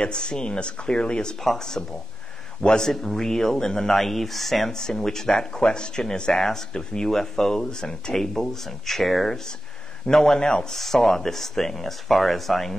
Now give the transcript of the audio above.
Had seen as clearly as possible. Was it real in the naive sense in which that question is asked of UFOs and tables and chairs? No one else saw this thing, as far as I